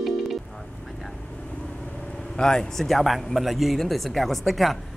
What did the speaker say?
Rồi, xin chào bạn, mình là Duy đến từ Sơn Ca Acoustic ha.